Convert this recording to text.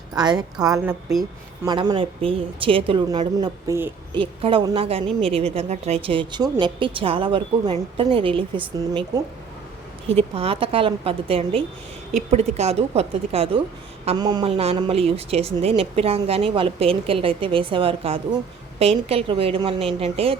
అదే కాలు నొప్పి, మడమ నొప్పి, చేతులు నడుము నొప్పి ఎక్కడ ఉన్నా కానీ మీరు ఈ విధంగా ట్రై చేయొచ్చు. నొప్పి చాలా వరకు వెంటనే రిలీఫ్ ఇస్తుంది మీకు. ఇది పాతకాలం పద్ధతి అండి, ఇప్పటిది కాదు, కొత్తది కాదు. అమ్మమ్మలు నానమ్మలు యూస్ చేసింది. నొప్పి రాగానే వాళ్ళు పెయిన్ కిల్లర్ అయితే వేసేవారు కాదు. పెయిన్ కిల్లర్ వేయడం వలన ఏంటంటే